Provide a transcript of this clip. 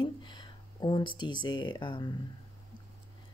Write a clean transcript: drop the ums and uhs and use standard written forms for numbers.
Und diese